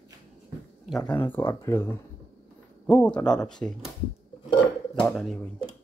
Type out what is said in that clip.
ដោតហើយมันក៏អត់ភ្លើងអូទៅដោតដល់ផ្សេងដោតដល់នេះវិញ។